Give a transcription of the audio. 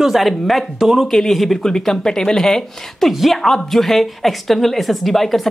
और मैक दोनों के लिए ही बिल्कुल भी कंपेटेबल है। तो ये आप जो है external SSD bye कर सकते।